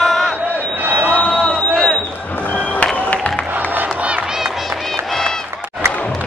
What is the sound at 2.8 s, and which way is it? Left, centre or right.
Music, left.